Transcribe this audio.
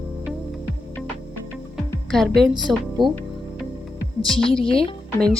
ಕರ್ಬೇವಿನ ಸೊಪ್ಪು, ಜೀರಿಗೆ, ಮೆಣಸಿನ.